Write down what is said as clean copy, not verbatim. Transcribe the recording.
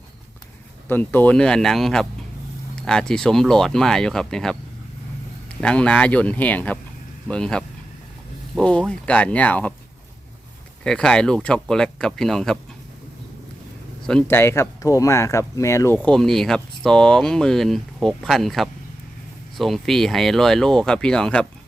ต้นโตเนื้อหนังครับ อาจสิสมหลอดมาอยู่ครับนี่ครับ หนังหนาย่นแห้งครับ เบิ่งครับ โอ้ยก้านยาวครับ คล้ายๆลูกช็อกโกแลตครับพี่น้องครับ สนใจครับโทรมาครับ แม่ลูกโคมนี่ครับ26,000ครับ ส่งฟรีให้100 โลครับพี่น้องครับ